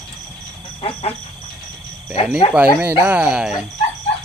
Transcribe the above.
แต่อันนี้ไปไม่ได้